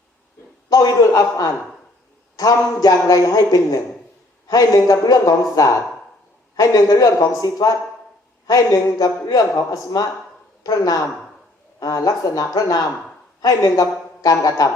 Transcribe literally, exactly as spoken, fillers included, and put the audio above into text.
เตาฮีดุลอัฟอัน ทำอย่างไรให้เป็นหนึ่ง ให้หนึ่งกับเรื่องของศาสตร์ ให้หนึ่งกับเรื่องของซิฟัต ให้หนึ่งกับเรื่องของอัสมะพระนาม ลักษณะพระนาม ให้หนึ่งกับการกระทำ